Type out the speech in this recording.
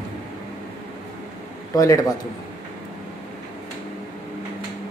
Toilet bathroom.